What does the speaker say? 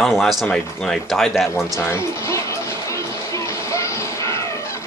Last time when I died that one time.